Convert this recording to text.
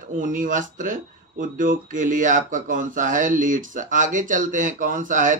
ऊनी वस्त्र उद्योग के लिए आपका कौन सा है? लीड्स। आगे चलते हैं, कौन सा है?